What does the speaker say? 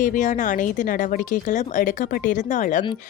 தேவையான அனைத்து நடவடிக்கைகளும் எடுக்கப்பட்டிருந்தாலும்